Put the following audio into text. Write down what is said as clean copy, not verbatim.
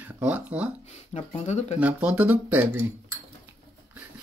Ó, ó. Na ponta do pé. Na ponta do pé, vem.